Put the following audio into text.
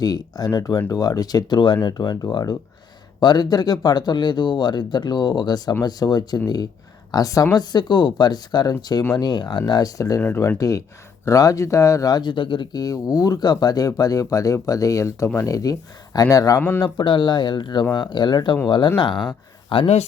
అయినటువంటి వాడు, శత్రువు అయినటువంటి వాడు, వారిద్దరికీ పడతలేదు. వారిద్దరిలో ఒక సమస్య వచ్చింది. ఆ సమస్యకు పరిష్కారం చేయమని అన్యాయస్తుడైనటువంటి రాజు దగ్గరికి ఊరిక పదే పదే పదే పదే వెళ్తాం అనేది, ఆయన రామన్నప్పుడల్లా వెళ్ళటం వలన.